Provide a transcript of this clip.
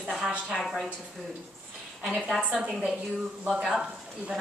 The hashtag Right to Food. And if that's something that you look up, even